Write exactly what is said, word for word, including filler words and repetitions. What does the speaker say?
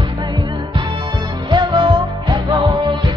Man. Hello, hello.